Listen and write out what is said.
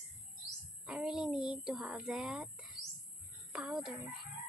I really need to have that powder.